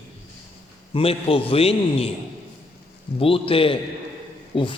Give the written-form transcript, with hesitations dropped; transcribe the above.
Ми повинні бути.